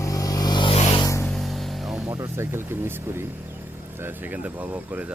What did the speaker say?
আমার মোটর সাইকেলকে মিস করি, তাই সেখান থেকে ভব করে।